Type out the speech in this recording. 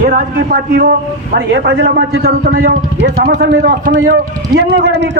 ఏ రాజకీయ పార్టీయో మరి ఏ ప్రజల మధ్య జరుగుతున్నాయో, ఏ సమస్యల మీద వస్తున్నాయో ఇవన్నీ కూడా మీకు.